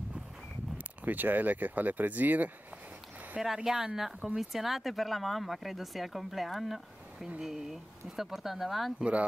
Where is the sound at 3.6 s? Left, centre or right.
Centre.